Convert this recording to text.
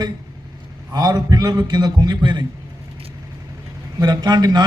6 పిల్లర్లు కింద కుంగిపోయినాయి. మరి అట్లాంటి.